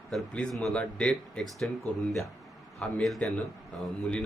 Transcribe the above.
तर प्लीज मला date extend करून द्या. हा मेल त्यानं मुलीनं.